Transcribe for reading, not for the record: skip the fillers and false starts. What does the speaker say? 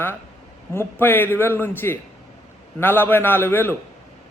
35,000 నుంచి 44,000.